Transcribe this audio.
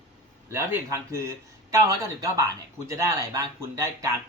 แล้วที่สำคัญคือ 999 บาทเนี่ยคุณจะได้อะไรบ้าง คุณได้การ